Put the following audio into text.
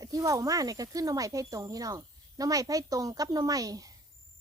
ที่เว้ามาเนี่ยก็คือหน่อไม้ไผ่ตรงพี่น้องหน่อไม้ไผ่ตรงกับหน่อไม้